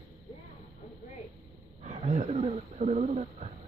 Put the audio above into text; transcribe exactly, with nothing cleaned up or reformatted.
Yeah, I'm great.